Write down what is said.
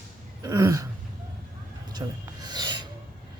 চলে।